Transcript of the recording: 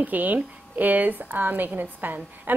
Thinking is making it spend. And